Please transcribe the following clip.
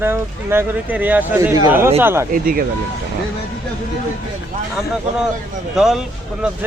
নাগরিকের এই আশা যে ভালো চালাক। এদিকে যান। আমরা কোনো দল কোনো।